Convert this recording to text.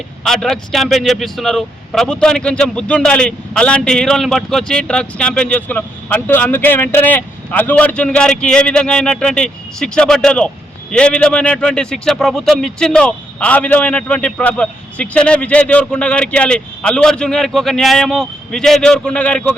ఆ drugs campaign చేపిస్తున్నారు? ప్రభుత్వానికి కొంచెం బుద్ధి ఉండాలి. అలాంటి హీరోల్ని పట్టుకొచ్చి డ్రగ్స్ క్యాంపెయిన్ చేసుకున్నారు అంటూ. అందుకే వెంటనే అల్లు అర్జున్ గారికి ఏ విధంగా అయినటువంటి శిక్ష పడ్డదో, ఏ విధమైనటువంటి శిక్ష ప్రభుత్వం ఇచ్చిందో ఆ విధమైనటువంటి శిక్షనే విజయ్ దేవరకొండ గారికి ఇవ్వాలి. అల్లు అర్జున్ గారికి ఒక న్యాయము, విజయ్ దేవరకొండ గారికి ఒక